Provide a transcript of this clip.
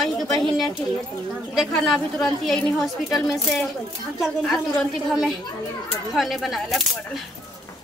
के बहिन के देखा ना, अभी तुरंत ही अइनी हॉस्पिटल में से, आ तुरंत ही हमें खाने बनावे ला पड़ल।